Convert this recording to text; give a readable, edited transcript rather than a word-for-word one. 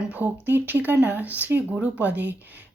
ভক্তির ঠিকানা শ্রী গুরুপদে।